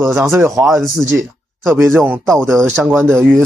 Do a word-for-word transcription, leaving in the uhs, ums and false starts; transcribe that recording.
德上，特别华人世界，特别这种道德相关的约。